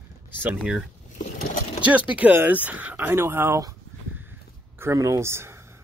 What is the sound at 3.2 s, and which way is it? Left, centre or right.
Speech, right.